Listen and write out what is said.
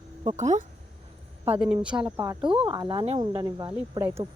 ఒక 10 నిమిషాల పాటు అలానే ఉండనివ్వాలి. ఇప్పుడైతే.